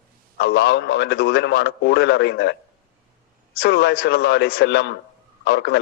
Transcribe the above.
അള്ളാഹും അവന്റെ ദൂതനുമാണ് കൂടുതൽ അറിയുന്നവൻ. റസൂലുള്ളാഹി സ്വല്ലല്ലാഹു അലൈഹി വസല്ലം അവർക്ക്.